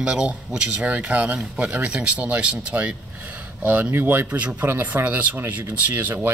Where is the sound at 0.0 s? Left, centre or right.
Centre.